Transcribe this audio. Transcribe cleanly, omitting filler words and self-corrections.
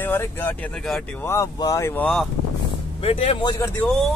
अरे घाटी अंदर घाटी, वाह भाई वाह बेटे मौज कर दी।